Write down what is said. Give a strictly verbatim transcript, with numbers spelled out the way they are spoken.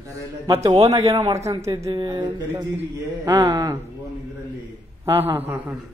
ಮತ್ತೆ ಓನಾಗ ಏನೋ ಮಾಡ್ಕೊಂತಿದ್ವಿ. ಕರಿಜೀರಿಗೆ. ಹಾಂ ಹಾಂ. ಓನ್ ಇದರಲ್ಲಿ. ಹಾಂ ಹಾಂ ಹಾಂ ಹಾಂ.